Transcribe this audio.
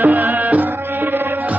(no speech)